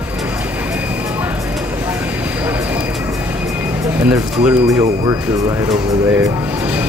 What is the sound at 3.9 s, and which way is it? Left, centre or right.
Speech, centre.